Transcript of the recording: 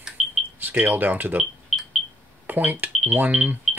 Scale down to the 0.1